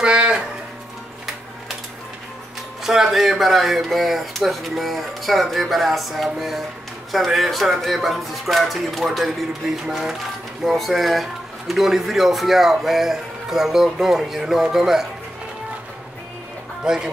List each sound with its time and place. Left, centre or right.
0.0 s music: centre
2.8 s speech: centre
16.8 s speech: centre